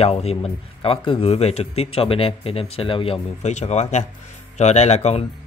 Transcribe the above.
Dầu thì mình các bác cứ gửi về trực tiếp cho bên em sẽ lau dầu miễn phí cho các bác nha. Rồi đây là con.